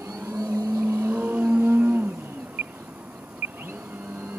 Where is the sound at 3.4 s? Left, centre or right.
Right.